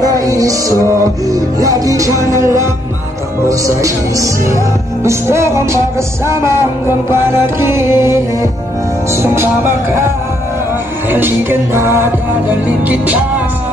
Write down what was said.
Paraiso. Lagi ka na lang matakbo sa isip. Gusto ko makasama hanggang panaginip. Sumama ka, halika na, dadalhin kita.